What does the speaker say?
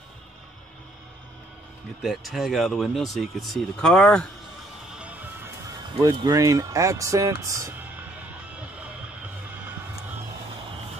Get that tag out of the window so you can see the car. Wood grain accents.